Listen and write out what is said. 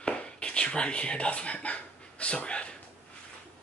Get you right here, doesn't it? So good.